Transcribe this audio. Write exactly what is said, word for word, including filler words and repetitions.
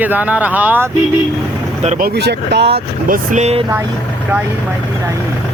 जाणार आहात. तर बघू शकतात, बसले नाही, काही माहिती नाही.